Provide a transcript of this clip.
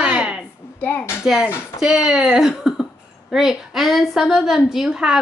Dense. Dense. 2, 3. And then some of them do have